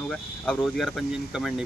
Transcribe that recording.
होगा। अब रोजगार पंजीयन कमेंट नहीं।